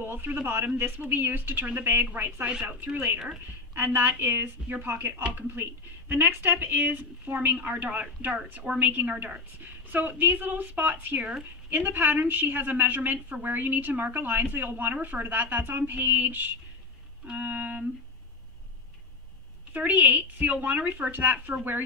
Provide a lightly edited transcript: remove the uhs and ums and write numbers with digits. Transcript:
Through the bottom. This will be used to turn the bag right sides out through later, and that is your pocket all complete. The next step is forming our darts, or making our darts. So these little spots here in the pattern, she has a measurement for where you need to mark a line, so you'll want to refer to that. That's on page 38, so you'll want to refer to that for where